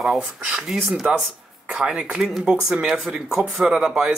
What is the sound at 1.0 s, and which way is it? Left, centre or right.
Speech, right.